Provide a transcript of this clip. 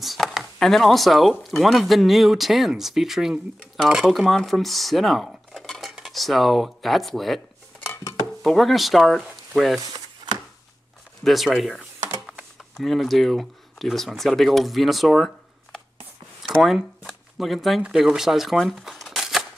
And then also, one of the new tins featuring Pokemon from Sinnoh. So that's lit. But we're going to start with this right here. I'm going to do this one. It's got a big old Venusaur coin looking thing, big oversized coin.